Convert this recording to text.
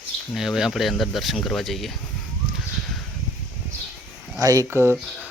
અને હવે આપણે અંદર દર્શન કરવા જઈએ. આ એક.